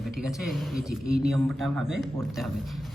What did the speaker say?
ঠিক আছে? এই যে এই নিয়মটা ভাবে করতে হবে।